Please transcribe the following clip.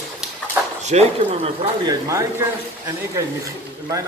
Zeker, maar mijn vrouw die heet Maaike en ik heet Michiel. Mijn